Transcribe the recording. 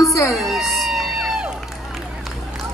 Sponsors.